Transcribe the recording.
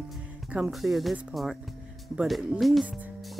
Come clear this part, but at least